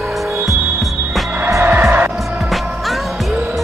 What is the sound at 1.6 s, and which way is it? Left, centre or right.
Music, right.